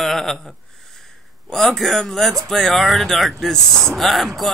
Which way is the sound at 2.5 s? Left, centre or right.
Centre.